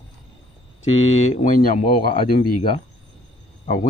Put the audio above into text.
Tɩ Wẽnnaam waooga ãdem-biiga. A.